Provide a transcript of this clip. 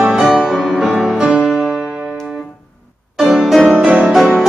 (no speech)